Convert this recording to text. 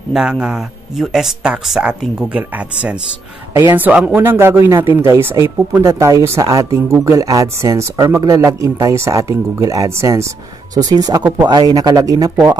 Ng US tax sa ating Google AdSense. Ayan, so ang unang gagawin natin guys ay pupunta tayo sa ating Google AdSense or magla-login tayo sa ating Google AdSense. So since ako po ay nakalagin na po,